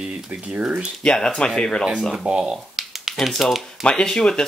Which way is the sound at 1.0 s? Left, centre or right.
Centre.